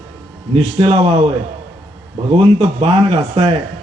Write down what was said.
निष्ठेला wow आहे. भगवंत बाण घासताय.